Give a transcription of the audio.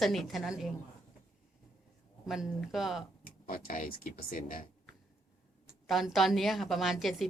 สนิทเท่านั้นเอง มันก็ พอใจกี่เปอร์เซ็นต์ได้ ตอนนี้ค่ะ ประมาณ70